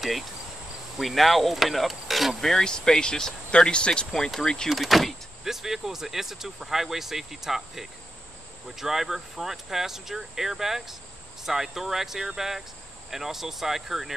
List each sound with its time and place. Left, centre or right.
1.0 s speech: centre
2.5 s speech: centre
4.6 s speech: centre